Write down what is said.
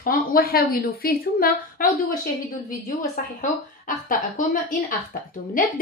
وحاولوا فيه، ثم عودوا وشاهدوا الفيديو وصححوا أخطاءكم إن أخطأتم. نبدأ.